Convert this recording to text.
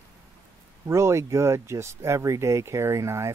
Really good, just everyday carry knife.